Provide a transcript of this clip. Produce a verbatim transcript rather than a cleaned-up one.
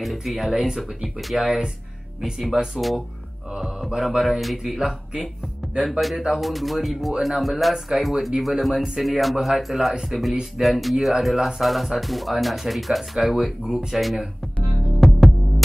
Elektrik yang lain seperti peti ais, mesin basuh, uh, barang-barang elektrik lah, okey. Dan pada tahun dua ribu enam belas, Skyworth Development Sendirian Berhad telah establish dan ia adalah salah satu anak syarikat Skyworth Group China.